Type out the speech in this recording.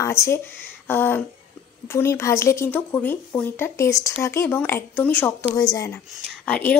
আঁচে পনির ভাজলে কিন্তু খুবই পনিরটা টেস্ট থাকে এবং একদমই শক্ত হয়ে যায় না। আর এর।